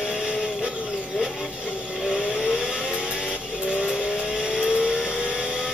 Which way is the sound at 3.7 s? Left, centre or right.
Right.